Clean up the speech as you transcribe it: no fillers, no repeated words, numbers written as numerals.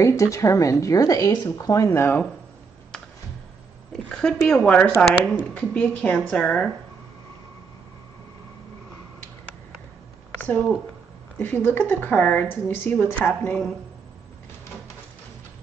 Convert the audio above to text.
Determined. You're the Ace of Coin, though. It could be a water sign. It could be a Cancer. So if you look at the cards and you see what's happening.